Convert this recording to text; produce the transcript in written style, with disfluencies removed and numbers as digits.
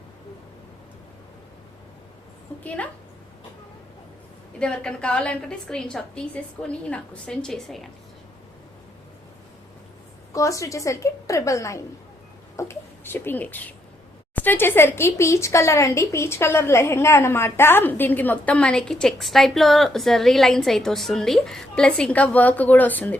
ఓకేనా? ఇది ఎవరికైనా కావాలనుకుంటే స్క్రీన్ షాట్ తీసేసుకొని నాకు సెండ్ చేసేయండి. కాస్ట్ వచ్చేసరికి 999. Okay, shipping extra. Next వచ్చేసరికి పీచ్ కలర్ అండి. పీచ్ కలర్ లెహెంగా అనమాట. దీనికి మొత్తం మనకి చెక్స్ టైప్ లో జర్రీ లైన్స్ అయితే వస్తుంది. ప్లస్ ఇంకా వర్క్ కూడా వస్తుంది.